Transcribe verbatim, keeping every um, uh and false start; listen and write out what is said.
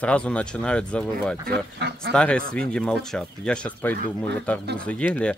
Сразу начинают завывать. Старые свиньи молчат. Я сейчас пойду, мы вот арбузы ели.